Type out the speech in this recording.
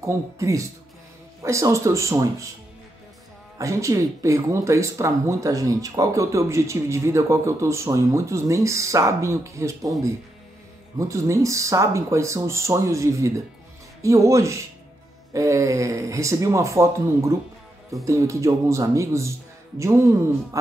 Com Cristo. Quais são os teus sonhos? A gente pergunta isso para muita gente. Qual que é o teu objetivo de vida? Qual que é o teu sonho? Muitos nem sabem o que responder. Muitos nem sabem quais são os sonhos de vida. E hoje, recebi uma foto num grupo que eu tenho aqui de alguns amigos, de um